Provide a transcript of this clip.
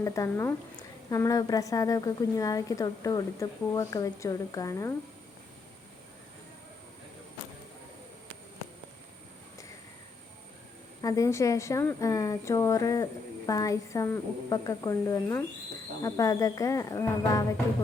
തന്നു. നമ്മൾ പ്രസാദമൊക്കെ കുഞ്ഞുവാവയ്ക്ക് തൊട്ട് കൊടുത്ത് പൂവൊക്കെ വെച്ച് കൊടുക്കുകയാണ്. അതിനുശേഷം ചോറ്, പായസം, ഉപ്പൊക്കെ കൊണ്ടുവന്നു. അപ്പോൾ അതൊക്കെ വാവയ്ക്ക്.